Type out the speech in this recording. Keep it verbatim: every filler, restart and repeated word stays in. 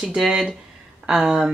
She did um,